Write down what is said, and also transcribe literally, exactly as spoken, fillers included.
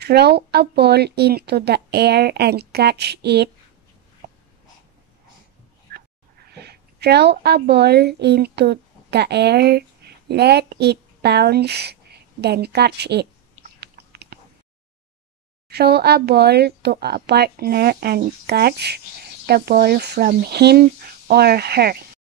Throw a ball into the air and catch it. Throw a ball into the air, let it bounce, then catch it. Throw a ball to a partner and catch the ball from him or her.